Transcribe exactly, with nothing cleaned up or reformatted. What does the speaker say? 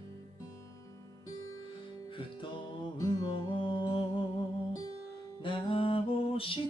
布団を直し。